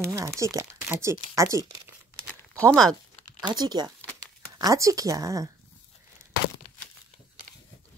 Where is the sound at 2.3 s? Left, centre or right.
Centre.